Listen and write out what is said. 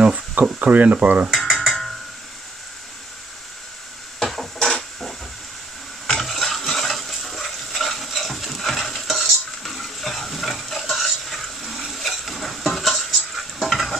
Of coriander powder.